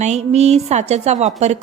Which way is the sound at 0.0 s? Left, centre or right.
Right.